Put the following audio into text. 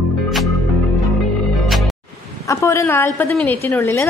അപ്പോൾ ഒരു 40 മിനിറ്റിനുള്ളിൽ